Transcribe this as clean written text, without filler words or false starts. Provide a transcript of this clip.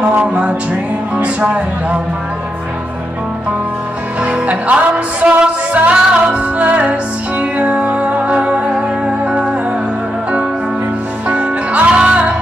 All my dreams right up. And I'm so selfless here. And I'm